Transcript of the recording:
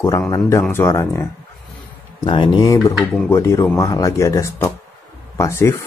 Kurang nendang suaranya. Nah, ini berhubung gue di rumah lagi ada stok pasif.